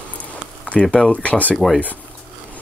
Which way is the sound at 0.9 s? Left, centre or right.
Left.